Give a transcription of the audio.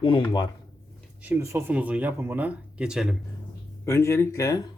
unum var. Şimdi sosumuzun yapımına geçelim. Öncelikle